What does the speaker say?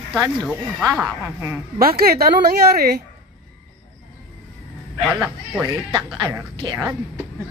Tanong ha. Bakit? Ano nangyari? Wala ko tag-arakyan.